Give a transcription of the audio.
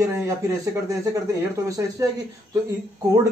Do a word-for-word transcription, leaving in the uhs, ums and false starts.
रहे हैं या फिर ऐसे करते हैं ऐसे करते हैं, एयर तो हमेशा ऐसे जाएगी। तो कोल्ड।